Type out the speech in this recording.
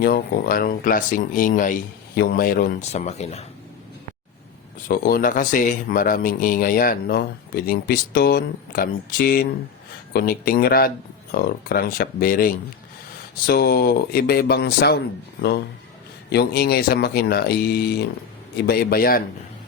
Nyo kung anong klaseng ingay yung mayroon sa makina. So una kasi, maraming ingay yan, no? Pwedeng piston, cam chain, connecting rod, or crankshaft bearing. So iba-ibang sound, no? Yung ingay sa makina ay iba-iba yan.